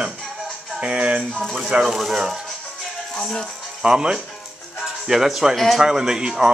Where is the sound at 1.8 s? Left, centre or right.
Centre.